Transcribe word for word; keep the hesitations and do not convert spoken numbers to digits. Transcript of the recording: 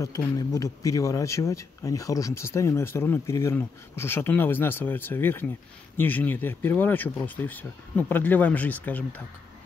Шатунные буду переворачивать. Они в хорошем состоянии, но я все равно переверну. Потому что шатуна изнасываются верхние, нижние нет. Я их переворачиваю просто, и все. Ну, продлеваем жизнь, скажем так.